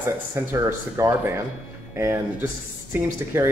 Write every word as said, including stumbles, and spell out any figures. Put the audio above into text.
That center cigar band, and just seems to carry.